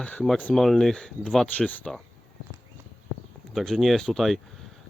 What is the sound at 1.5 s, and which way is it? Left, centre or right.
Speech, left.